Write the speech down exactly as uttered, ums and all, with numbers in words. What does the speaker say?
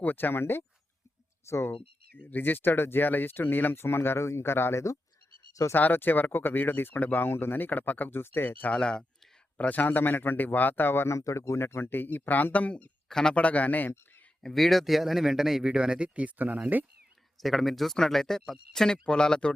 వచ్చామండి. So registered geologist నీలం సుమన్ గారు ఇంకా రాలేదు. సో సార్ వచ్చే వరకు ఒక వీడియో తీసుకుంటే బాగుంటుందని ఇక్కడ పక్కకు చూస్తే చాలా ప్రశాంతమైనటువంటి వాతావరణంతో కూడినటువంటి ఈ ప్రాంతం కనపడగానే వీడియో తీయాలని వెంటనే ఈ వీడియో అనేది తీస్తున్నానండి. సో ఇక్కడ మీరు చూసుకున్నట్లయితే పచ్చని పొలాలతో.